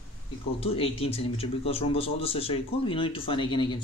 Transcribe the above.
Equal to 18 centimeter, because rhombus all the sides are equal, we no need to find again.